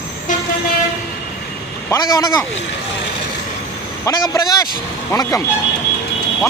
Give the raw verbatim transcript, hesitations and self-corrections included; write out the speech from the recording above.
வணக்கம் வணக்கம் வணக்கம் பிரகாஷ், வணக்கம்.